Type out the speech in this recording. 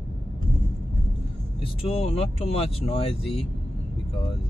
It's not too much noisy because